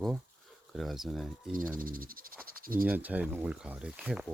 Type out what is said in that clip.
그래가지고 2년 차에는 올 가을에 캐고.